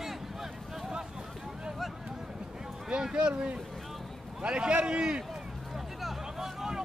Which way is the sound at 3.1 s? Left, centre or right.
Right.